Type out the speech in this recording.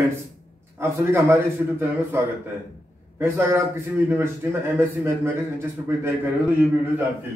Friends, आप सभी का हमारे इस यूट्यूब चैनल में स्वागत है। फ्रेंड्स, अगर आप किसी भी यूनिवर्सिटी में MSc mathematics entrance paper की तैयारी कर रहे हो तो ये वीडियो आपके लिए।